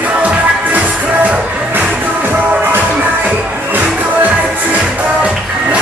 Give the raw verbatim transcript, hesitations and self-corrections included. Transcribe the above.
Gon' rock this club, we gon' go all night, we gon' light it up.